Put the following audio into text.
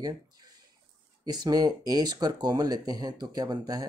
है। इसमें ए square common लेते हैं तो क्या बनता है?